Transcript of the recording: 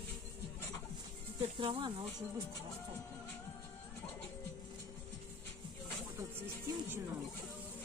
Эта трава, она очень быстро растет. Потом цвести начинает.